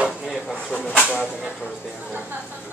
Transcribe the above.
With me if I'm swimming slapping it towards the end there.